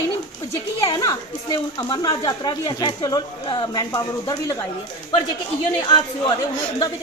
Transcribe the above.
जेह्की ऐ ना, इसलै हून अमरनाथ यात्रा बी ऐ, खैर चलो, मैन पावर उद्धर बी लगाई दी ऐ, पर जेह्के इ'यै नेह् हादसे होआ दे, उं'दा बी।